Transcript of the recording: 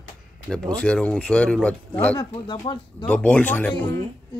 Le pusieron un suero y dos bolsas le pusieron.